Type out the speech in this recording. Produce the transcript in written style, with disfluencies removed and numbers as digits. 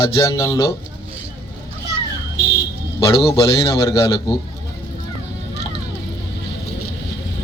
రాజ్యాంగంలో బడుగు బలహీన వర్గాలకు.